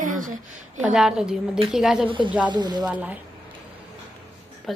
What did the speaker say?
पजार तो दियो। देखिए गाइस अभी कुछ जादू होने वाला है।